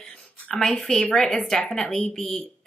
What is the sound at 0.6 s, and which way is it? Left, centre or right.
Speech, centre.